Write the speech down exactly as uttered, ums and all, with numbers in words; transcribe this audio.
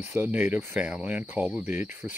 A native family on Colva Beach for